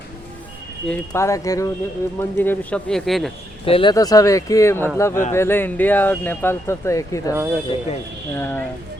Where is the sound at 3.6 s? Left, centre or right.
Left.